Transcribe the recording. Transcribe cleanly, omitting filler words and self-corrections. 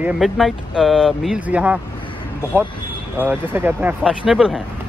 ये midnight meals यहाँ बहुत जिसे कहते हैं फैशनेबल हैं।